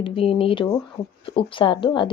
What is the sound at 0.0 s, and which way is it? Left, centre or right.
Speech, left.